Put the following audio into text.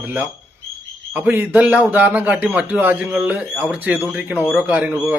പാടില്ല. അപ്പൊ ഇതെല്ലാം ഉദാഹരണം കാട്ടി മറ്റു രാജ്യങ്ങളിൽ അവർ ചെയ്തുകൊണ്ടിരിക്കുന്ന ഓരോ കാര്യങ്ങൾ, ഇപ്പോൾ